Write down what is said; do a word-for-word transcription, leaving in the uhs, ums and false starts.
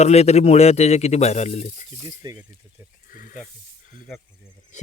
तरी मुळे त्याच्या किती बाहेर आलेले आहेत. ते दिसतंय का तिथं त्यात? तुम्ही दाखव, खाली दाखवा.